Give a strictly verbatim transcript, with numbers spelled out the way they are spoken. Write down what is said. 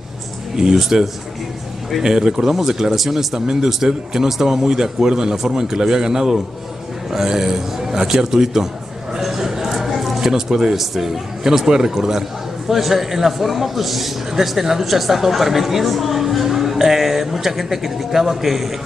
Y usted. Eh, recordamos declaraciones también de usted que no estaba muy de acuerdo en la forma en que le había ganado eh, aquí Arturito. ¿Qué nos puede, este, qué nos puede recordar? Pues eh, en la forma, pues desde en la lucha está todo permitido. Eh, mucha gente criticaba que,